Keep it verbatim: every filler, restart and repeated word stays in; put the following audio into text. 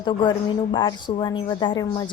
તો ગરમીનું બહાર સૂવાની વધારે મજા.